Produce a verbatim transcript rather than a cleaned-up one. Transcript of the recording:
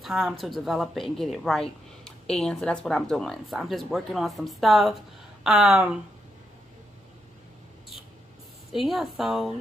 Time to develop it and get it right. And so that's what I'm doing. So I'm just working on some stuff. Um, yeah, so.